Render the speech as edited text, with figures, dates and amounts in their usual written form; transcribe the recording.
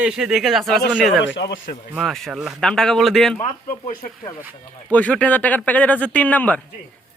এসে দেখে যাচাই বাছাই করে নিয়ে যাবে। অবশ্যই ভাই। মাশাআল্লাহ, দাম টাকা বলে দিন। মাত্র 65,000 টাকা ভাই। 65,000 টাকার প্যাকেজ, এটা হচ্ছে 3 নাম্বার। জি।